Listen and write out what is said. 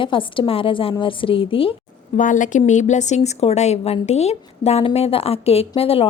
First marriage anniversary ఇది. వాళ్ళకి మీ blessings కూడా ఇవ్వండి. దాని మీద ఆ కేక్ మీద.